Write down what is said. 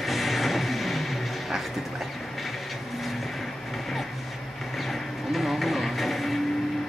Ach, ty tvé. Vámonos, vámonos.